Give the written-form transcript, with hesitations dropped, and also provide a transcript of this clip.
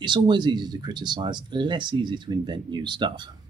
It's always easy to criticise, less easy to invent new stuff.